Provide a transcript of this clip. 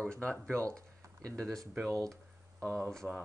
Was not built into this build of